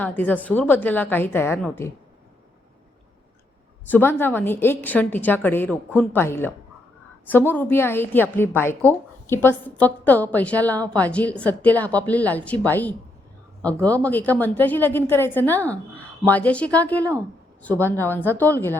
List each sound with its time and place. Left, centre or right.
0.0 s a woman's voice: centre
3.8 s a woman's voice: centre